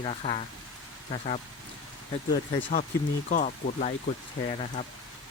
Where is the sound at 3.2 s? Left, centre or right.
Left.